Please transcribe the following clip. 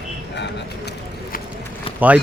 பாய்.